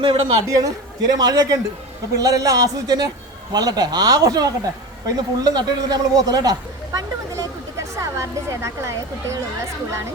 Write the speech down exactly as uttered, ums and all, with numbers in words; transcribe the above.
ഇവിടെ നടിയാണ്, ചെറിയ മഴയൊക്കെ ഉണ്ട്. അപ്പൊ പിള്ളേരെല്ലാം ആസ്വദിച്ച് തന്നെ വളരട്ടെ, ആഘോഷമാക്കട്ടെ. അപ്പൊ ഇന്ന് ഫുള്ള് നട്ടെഴുതിട്ട് നമ്മൾ പോകത്തുള്ളൂ കേട്ടാ. പണ്ട് മുതലേ കുട്ടിക്കർഷ അവാർഡ് ജേതാക്കളായ കുട്ടികളുള്ള സ്കൂളാണ്.